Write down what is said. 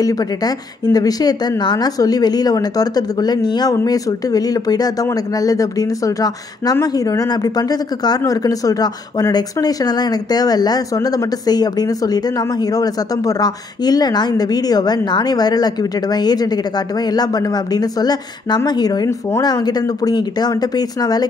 கேள்விப்பட்டுட்டேன். இந்த விஷயத்த நானாக சொல்லி வெளியில் உன்னை துரத்துறதுக்குள்ளே நீயா உண்மையை சொல்லிட்டு வெளியில் போயிட்டு அதான் உனக்கு நல்லது அப்படின்னு சொல்கிறான். நம்ம ஹீரோனும் நான் அப்படி பண்ணுறதுக்கு காரணம் இருக்குன்னு சொல்கிறான். உன்னோட எக்ஸ்ப்ளனேஷன் எல்லாம் எனக்கு தேவையில்லை, சொன்னதை மட்டும் செய் அப்படின்னு சொல்லிட்டு நம்ம ஹீரோவில் சத்தம் போடுறான். இல்லைனா இந்த வீடியோவை நானே வைரலாக்கி விட்டுடுவேன், ஏஜென்ட் கிட்ட காட்டுவேன், எல்லாம் பண்ணுவேன் அப்படின்னு சொல்ல நம்ம ஹீரோயின் ஃபோனை அவன்கிட்ட இருந்து பிடுங்கிக்கிட்டு அவன்கிட்ட பேசினா வேலை.